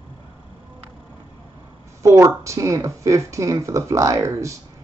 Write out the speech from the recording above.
14 of 15 for the Flyers.